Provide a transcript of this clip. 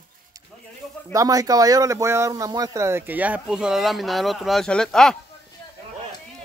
Damas y caballeros, les voy a dar una muestra de que ya se puso la lámina del otro lado del chalet. ¡Ah!